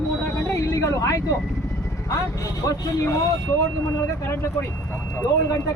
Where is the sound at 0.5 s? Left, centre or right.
Left.